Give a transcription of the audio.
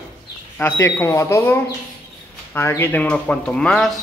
Así es como va todo. Aquí tengo unos cuantos más.